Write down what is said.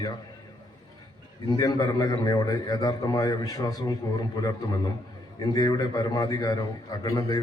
Indian ഭരണഘടനയോട് യഥാർത്ഥമായ വിശ്വാസവും കൂറും പുലർത്തുമെന്നും ഇന്ത്യയുടെ പരമാധികാരവും അഖണ്ഡതയും.